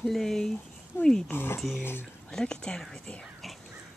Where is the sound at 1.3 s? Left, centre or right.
Left.